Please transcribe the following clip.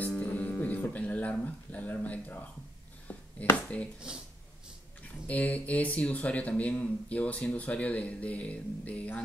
Uy, disculpen la alarma del trabajo. He sido usuario también, llevo siendo usuario de